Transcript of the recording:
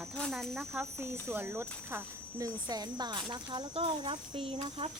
เท่านั้นนะคะ ฟรีส่วนลดค่ะ 100,000 บาทนะคะ แล้วก็รับฟรีนะคะ